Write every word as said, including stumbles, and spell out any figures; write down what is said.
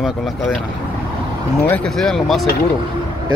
Con las cadenas. No es que sean lo más seguro.